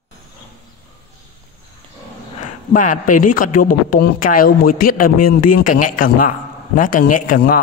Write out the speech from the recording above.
បាទពេលនេះគាត់យកបំពង់កែវមួយទៀតដែលមានរាងកងែកកងក់ណាកងែកកងក់។